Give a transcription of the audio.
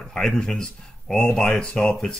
Hydrogen's all by itself. It's